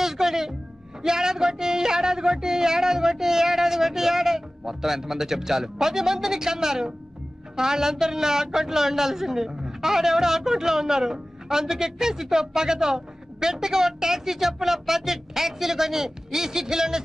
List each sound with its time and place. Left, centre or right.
0.0 s music: centre
1.0 s a man's voice: centre